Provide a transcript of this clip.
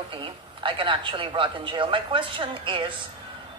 I can actually rot in jail. My question is,